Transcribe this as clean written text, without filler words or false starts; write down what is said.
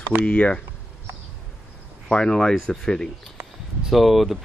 We finalize the fitting. So the